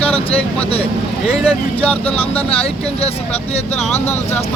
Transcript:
చేయకపోతే ఎయిడెడ్ విద్యార్థులందరినీ ఐక్యం చేసి పెద్ద ఎత్తున ఆందోళన చేస్తాం.